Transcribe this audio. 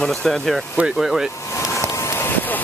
Gonna stand here. Wait, wait, wait.